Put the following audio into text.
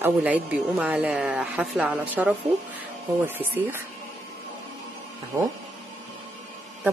أول عيد بيقوم على حفلة على شرفه هو الفسيخ اهو.